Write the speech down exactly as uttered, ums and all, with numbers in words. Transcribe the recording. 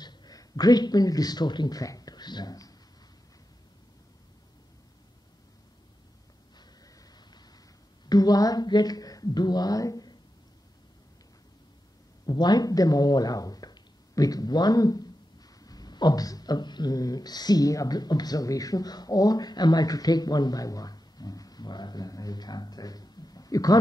Great many distorting factors. Yes. Do I get, do I wipe them all out with one obs- uh, um, seeing, ob- observation, or am I to take one by one? Mm. Well, evidently you can't take. You can't.